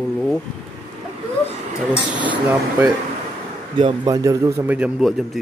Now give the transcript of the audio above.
Harus nyampe jam Banjar itu sampai jam 2, jam 3.